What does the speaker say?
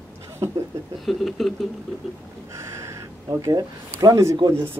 Okay. Plani zikoje sasa?